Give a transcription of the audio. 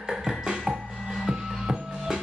(no speech)